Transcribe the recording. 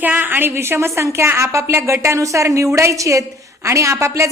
आणि विषम संख्या आपापल्या गटानुसार निवडायची आहेत आणि आपापल्या.